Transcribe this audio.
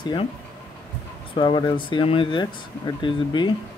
So our LCM is x, it is b.